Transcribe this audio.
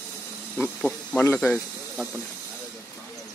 போ மண்ணில் லாக் பண்ணு.